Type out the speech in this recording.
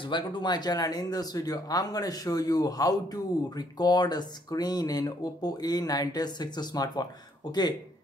Welcome to my channel, and in this video I'm gonna show you how to record a screen in Oppo A96 smartphone. Okay,